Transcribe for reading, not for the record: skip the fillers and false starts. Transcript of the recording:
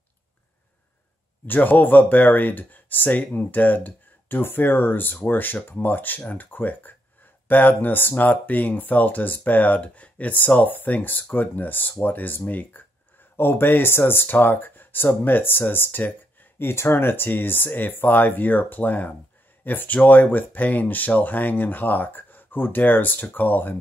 Jehovah buried, Satan dead, do fearers worship much and quick. Badness not being felt as bad, itself thinks goodness what is meek. Obey, says Tock, submit, says Tick, eternity's a 5-year plan. If joy with pain shall hang in hock, who dares to call him